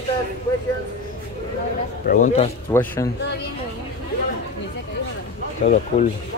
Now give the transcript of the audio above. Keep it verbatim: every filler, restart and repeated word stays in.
Preguntas, questions. Todo cool.